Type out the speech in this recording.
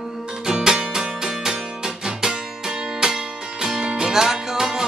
When I come